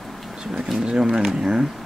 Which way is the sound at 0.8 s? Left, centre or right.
Right.